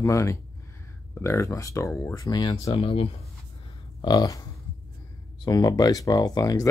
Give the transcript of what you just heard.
Money. But there's my Star Wars, man. Some of them. Some of my baseball things.